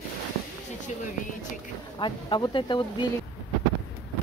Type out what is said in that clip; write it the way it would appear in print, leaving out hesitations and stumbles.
Чи чоловічок. А вот это вот белый.